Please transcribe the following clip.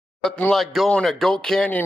Nothing like going to Goat Canyon.